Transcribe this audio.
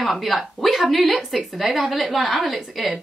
Up and be like, we have new lipsticks today. They have a lip liner and a lipstick in.